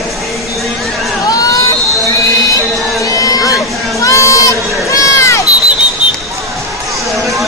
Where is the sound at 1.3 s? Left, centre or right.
Left.